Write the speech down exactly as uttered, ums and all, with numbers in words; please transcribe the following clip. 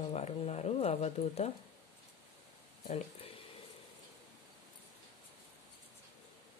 వారు ఉన్నారు అవధూత అని.